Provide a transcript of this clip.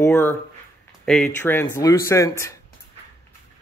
Or a translucent.